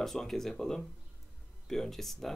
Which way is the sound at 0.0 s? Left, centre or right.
Centre.